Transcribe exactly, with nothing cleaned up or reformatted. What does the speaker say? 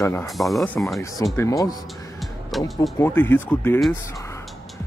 Na balança, mas são teimosos. Então, por conta e risco deles.